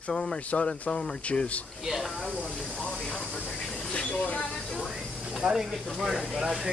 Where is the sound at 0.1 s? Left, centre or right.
Left.